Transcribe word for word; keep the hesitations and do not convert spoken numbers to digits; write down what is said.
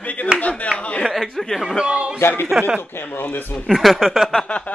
Making the thumbnail, huh? Yeah, extra camera. Gotta get the mental camera on this one.